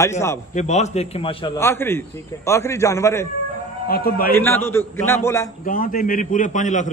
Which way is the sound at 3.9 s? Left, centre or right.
Left.